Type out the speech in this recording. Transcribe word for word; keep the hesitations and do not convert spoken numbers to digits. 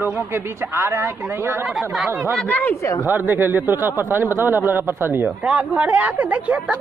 लोगों के बीच आ रहे हैं कि नहीं आ रहे हैं? घर घर देख लिए तो का परेशानी बताओ ना, अपना का परेशानी है। घरे आके देखिए तब।